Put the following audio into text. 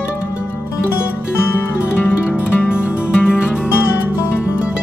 (no speech)